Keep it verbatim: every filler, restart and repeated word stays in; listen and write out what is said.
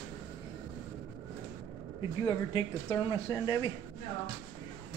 Did you ever take the thermos in, Debbie? No.